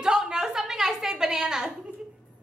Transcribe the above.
Don't know something, I say banana.